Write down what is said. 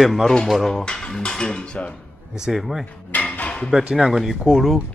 Maroom olo? Ni same chabe. Ni same, eh? But inango ni ikulu.